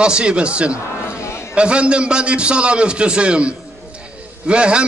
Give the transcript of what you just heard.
Nasip etsin. Efendim ben İpsala müftüsüyüm ve hem